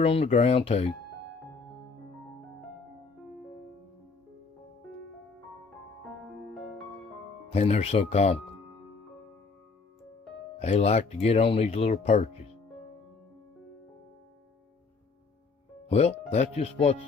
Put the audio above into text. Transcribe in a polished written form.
On the ground too. And they're so comical. They like to get on these little perches. Well, that's just what's